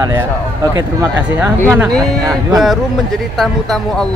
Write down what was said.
Ya. Oke, terima kasih. Gimana? Ini baru menjadi tamu-tamu Allah.